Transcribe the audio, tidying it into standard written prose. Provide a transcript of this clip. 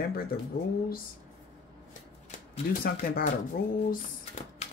Remember the rules. Do something by the rules.